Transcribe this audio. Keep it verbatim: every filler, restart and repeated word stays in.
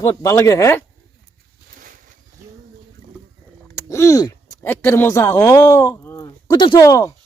ভালো লাগে। হ্যাঁ, হুম, একের মজা। ও কোথায়?